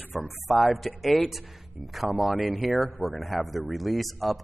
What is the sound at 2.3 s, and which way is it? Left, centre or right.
Speech, right.